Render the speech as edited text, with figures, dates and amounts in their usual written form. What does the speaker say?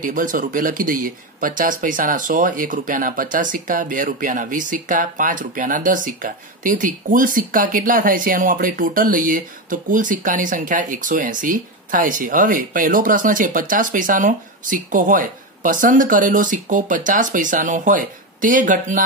Table સ્વરૂપે લખી દઈએ. 50 પૈસાના 100, 1 રૂપિયાના 50 સિક્કા, 2 રૂપિયાના 20 સિક્કા, 5 રૂપિયાના 10 સિક્કા. તેથી કુલ સિક્કા કેટલા થાય છે એનું આપણે ટોટલ લઈએ તો કુલ સિક્કાની સંખ્યા 180 થાય છે. હવે પહેલો પ્રશ્ન છે, 50 પૈસાનો સિક્કો હોય, પસંદ કરેલો સિક્કો 50 પૈસાનો હોય તે ઘટના.